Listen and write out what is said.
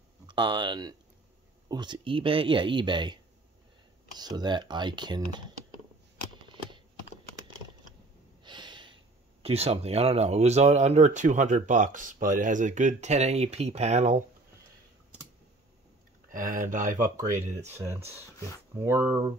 On, was it eBay? Yeah, eBay. So that I can do something. I don't know. It was under 200 bucks, but it has a good 1080p panel. And I've upgraded it since with more